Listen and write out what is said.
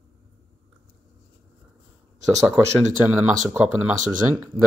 So that's that question, determine the mass of copper and the mass of zinc. Then